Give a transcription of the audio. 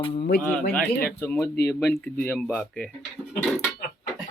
મોદી બંધ કર્યું. ઘાસલેટ તો મોદીએ બંધ કીધું એમ બા કે.